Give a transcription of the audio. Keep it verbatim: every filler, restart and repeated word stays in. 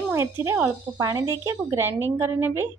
ମୁଁ ଏଥିରେ ଅଳ୍ପ ପାଣି ଦେଇକି ୟାକୁ ଗ୍ରାଇଣ୍ଡିଙ୍ଗ କରିନେବି।